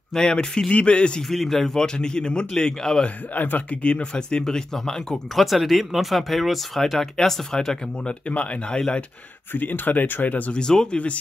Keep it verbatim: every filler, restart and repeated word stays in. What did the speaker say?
naja, mit viel Liebe ist. Ich will ihm da die Worte nicht in den Mund legen, aber einfach gegebenenfalls den Bericht nochmal angucken. Trotz alledem, Non-Farm Payrolls, Freitag, erste Freitag im Monat, immer ein Highlight für die Intraday-Trader sowieso. Wie wir es